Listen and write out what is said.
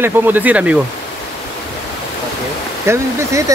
Les podemos decir, amigos? Que visiten.